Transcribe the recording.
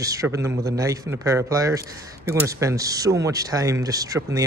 Just stripping them with a knife and a pair of pliers. You're going to spend so much time just stripping the